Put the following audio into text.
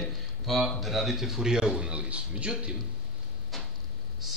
Pa da radite Fourierovu analizu. Međutim,